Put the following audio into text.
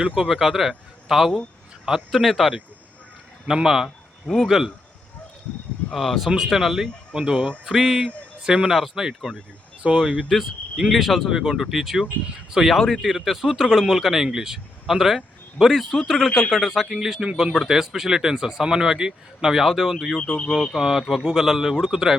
ತಿಳ್ಕೊಬೇಕಾದ್ರೆ ತಾವು 10ನೇ ತಾರೀಕು ನಮ್ಮ ಗೂಗಲ್ ಸಂಸ್ಥೆನಲ್ಲಿ ಒಂದು ಫ್ರೀ ಸೆಮಿನಾರ್ಸ್ನ ಇಟ್ಕೊಂಡಿದ್ದೀವಿ. So with this English also we gonna to teach you. So ಯಾವ ರೀತಿ ಇರುತ್ತೆ? ಸೂತ್ರಗಳ ಮೂಲಕನೇ ಇಂಗ್ಲೀಷ್ ಅಂದರೆ ಬರೀ ಸೂತ್ರಗಳು ಕಲ್ತ್ಕೊಂಡ್ರೆ ಸಾಕು, ಇಂಗ್ಲೀಷ್ ನಿಮ್ಗೆ ಬಂದ್ಬಿಡುತ್ತೆ. Especially tenses. ಸಾಮಾನ್ಯವಾಗಿ ನಾವು ಯಾವುದೇ ಒಂದು ಯೂಟ್ಯೂಬ್ ಅಥವಾ ಗೂಗಲಲ್ಲಿ ಹುಡುಕಿದ್ರೆ.